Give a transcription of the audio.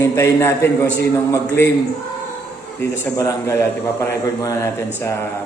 Hintayin natin kung sinong mag-claim dito sa barangay at ipaparecord muna natin sa